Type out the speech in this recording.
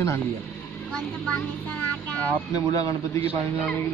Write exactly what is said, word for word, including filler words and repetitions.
नहा लिया। कौन सा पानी से नहा? आपने बोला गणपति के पानी से नहाने के।